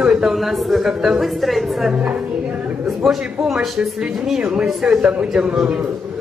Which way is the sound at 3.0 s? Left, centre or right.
Centre.